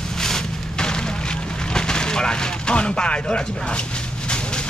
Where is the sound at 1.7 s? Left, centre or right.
Centre.